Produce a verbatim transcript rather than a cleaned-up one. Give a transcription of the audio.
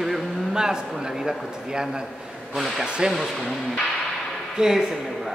Que ver más con la vida cotidiana, con lo que hacemos comúnmente. ¿Qué es el neuroarte?